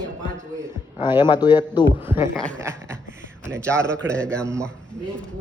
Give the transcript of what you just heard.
હા, એમાં તું એક તું અને ચાર રખડે છે ગામમાં.